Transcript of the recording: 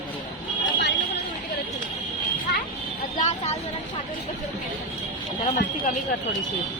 पाणी नको ना, उलटी करत. काय जा चाल जरा. जरा मस्ती कमी कर थोडीशी.